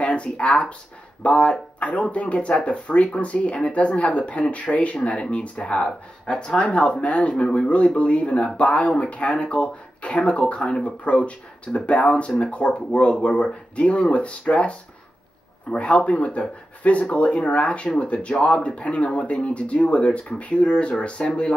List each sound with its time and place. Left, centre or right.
0.0 s speech: left
6.3 s speech: centre
12.1 s speech: centre
12.4 s speech: left